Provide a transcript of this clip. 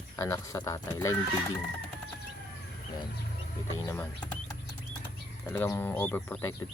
Anak sa tatay, line breeding. Yan, kita niyo naman. Talagang overprotected.